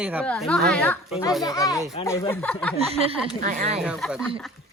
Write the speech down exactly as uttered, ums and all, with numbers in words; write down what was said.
ครับ เออเนาะอ้ายเนาะ ตัวเดียวกันเลย อันไหนเพิ่น อ้ายอ้าย ครับก็